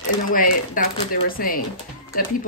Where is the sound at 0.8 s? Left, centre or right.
Left.